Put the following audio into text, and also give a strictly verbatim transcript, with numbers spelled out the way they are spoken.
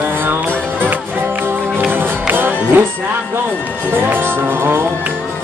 Yes, I'm going to Jackson.